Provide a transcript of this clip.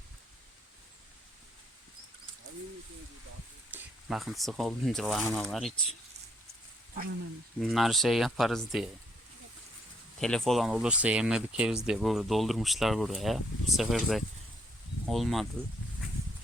Bakın sık olunca lahanalar hiç. Bunlar şey yaparız diye. Telef olan olursa yerine dikeriz diye böyle doldurmuşlar buraya. Bu sefer de olmadı.